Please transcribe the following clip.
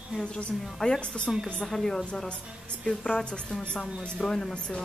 Я зрозуміла. А як стосунки взагалі от зараз, співпраця з тими самими Збройними силами?